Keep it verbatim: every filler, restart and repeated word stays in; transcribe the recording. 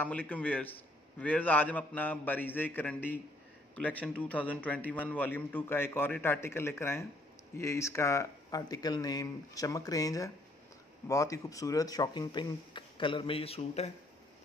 अस्सलाम viewers viewers आज हम अपना बरीज़े करंडी कलेक्शन दो हज़ार इक्कीस वॉल्यूम टू का एक और आर्टिकल लेकर आए हैं। ये इसका आर्टिकल नेम चमक रेंज है। बहुत ही खूबसूरत shocking pink colour में ये सूट है।